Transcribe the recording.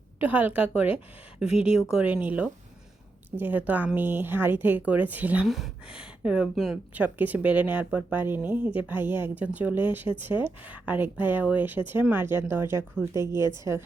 একটু হালকা করে ভিডিও করে নিল, যেহেতু আমি হাঁড়ি থেকে করেছিলাম, সব কিছু বেড়ে নেওয়ার পর পারিনি। যে ভাইয়া একজন চলে এসেছে, আরেক ভাইয়াও এসেছে। মারজান দরজা খুলতে গিয়েছে।